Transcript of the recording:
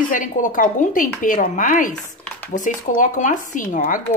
Quiserem colocar algum tempero a mais, vocês colocam assim, ó, agora.